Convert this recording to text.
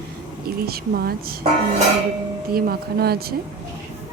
ইলিশ মাছ নুন হলুদ দিয়ে মাখানো আছে।